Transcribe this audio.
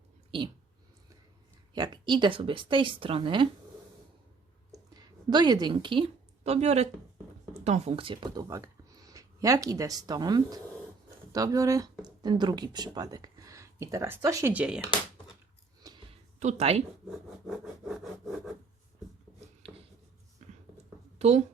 I jak idę sobie z tej strony do jedynki, to biorę tą funkcję pod uwagę. Jak idę stąd, to biorę ten drugi przypadek. I teraz co się dzieje? Tutaj, tu.